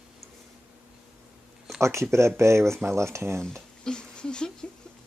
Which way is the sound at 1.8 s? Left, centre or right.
Right.